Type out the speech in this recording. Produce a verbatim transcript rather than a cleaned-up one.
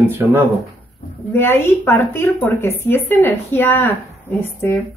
Mencionado. De ahí partir, porque si esta energía, este,